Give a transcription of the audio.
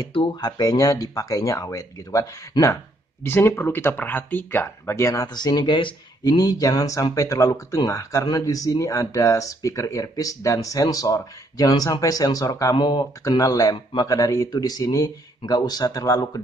Itu HP-nya dipakainya awet gitu kan. Nah, di sini perlu kita perhatikan bagian atas ini guys. Ini jangan sampai terlalu ke tengah karena di sini ada speaker earpiece dan sensor. Jangan sampai sensor kamu terkena lem. Maka dari itu di sini nggak usah terlalu ke